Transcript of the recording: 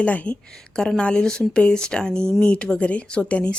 आहे, कारण आले लसूण पेस्ट आणि मीठ वगैरे सो त्यांनी.